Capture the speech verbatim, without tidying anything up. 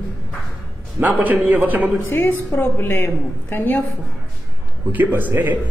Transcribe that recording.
Na ankoatra ny Avaratra Mandoky? Tsisy problème. Tania fo. Ok, ba zay e.